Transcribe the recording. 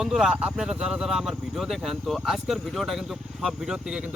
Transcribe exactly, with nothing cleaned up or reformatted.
বন্ধুরা, আপনারা যারা যারা আমার ভিডিও দেখেন, তো আজকের ভিডিওটা কিন্তু সব ভিডিওর থেকে কিন্তু।